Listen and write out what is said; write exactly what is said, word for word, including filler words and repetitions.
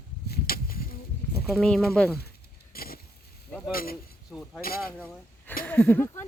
แล้วก็มีมาเบิ่ง มาเบิ่งสูตรไทยนาพี่น้องเอ้ย.